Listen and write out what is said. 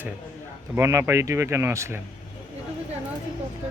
তো বন্যা আপা, ইউটিউবে কেন আসলেন? ইউটিউবে কেন আছি? কষ্ট।